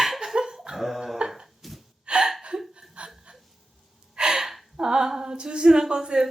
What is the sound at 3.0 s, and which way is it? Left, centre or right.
Chuckle, right.